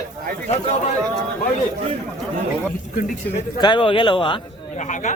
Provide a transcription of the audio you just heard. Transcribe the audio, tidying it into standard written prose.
काय भाव गेला हो हा?